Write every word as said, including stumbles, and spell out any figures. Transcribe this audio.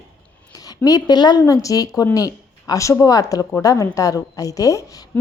మీ పిల్లల నుంచి కొన్ని అశుభవార్తలు కూడా వింటారు. అయితే.